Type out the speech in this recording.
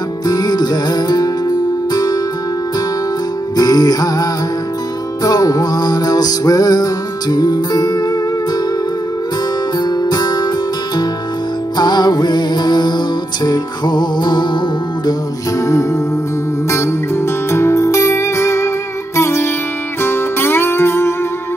Be left behind. No one else will do. I will take hold of you.